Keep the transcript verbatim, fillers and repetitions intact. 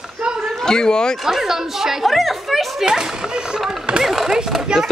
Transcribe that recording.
You won't. My thumb's shaking. I'll do the three step. I'll do the three step. The